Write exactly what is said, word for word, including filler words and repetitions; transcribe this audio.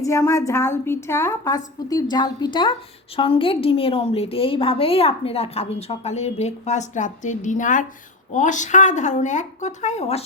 যে আমার ঝাল পিঠা, পাঁচপুতির ঝাল পিঠা সঙ্গে ডিমের অমলেট, এইভাবেই আপনারা খাবেন সকালের ব্রেকফাস্ট, রাত্রের ডিনার। অসাধারণ, এক কথায়।